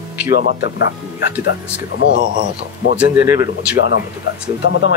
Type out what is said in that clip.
気は全くなくやってたんですけども、もう全然レベルも違うな思ってたんですけど、たまたま。